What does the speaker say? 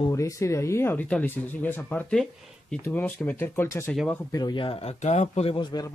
Por ese de ahí, ahorita les enseño esa parte. Y tuvimos que meter colchas allá abajo, pero ya acá podemos ver.